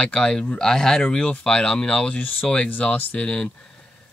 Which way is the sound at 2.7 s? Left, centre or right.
Left.